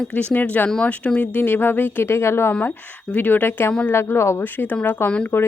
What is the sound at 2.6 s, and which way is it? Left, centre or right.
A woman's voice, left.